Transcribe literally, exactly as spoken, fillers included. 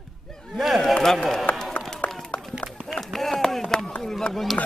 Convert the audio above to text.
Nie! Brawo! Nie, tam kurwa go nie.